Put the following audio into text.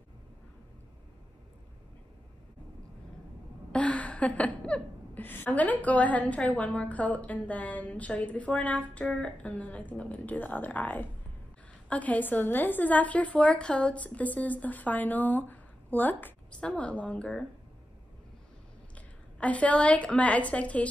I'm gonna go ahead and try one more coat and then show you the before and after, and then I think I'm gonna do the other eye. Okay, so this is after 4 coats. This is the final look, somewhat longer. I feel like my expectations